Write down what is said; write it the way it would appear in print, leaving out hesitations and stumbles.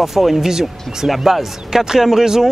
Faut avoir une vision. Donc c'est la base. Quatrième raison,